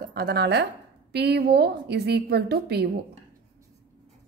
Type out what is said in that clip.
அதனால் PO is equal to PO.